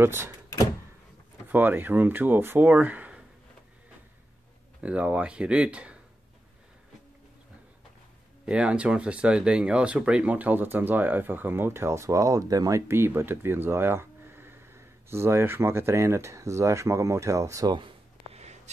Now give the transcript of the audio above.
Foadich, Room 204. Es aul wajch jerut. Jo, eenje woaren veleicht denkjen, oh, Super 8 Motels, daut sent sea eefache Motels. Well, they might be, but daut wia een sea, sea schmocket, reinet, sea schmocket Motel. So.